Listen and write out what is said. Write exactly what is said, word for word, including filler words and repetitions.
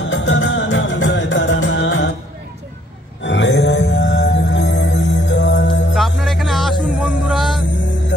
তা আপনারা এখানে আসুন বন্ধুরা।